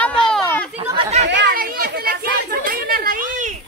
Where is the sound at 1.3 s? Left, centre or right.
Right.